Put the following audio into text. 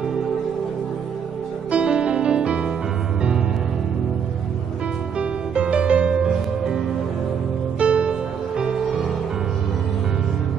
(no speech)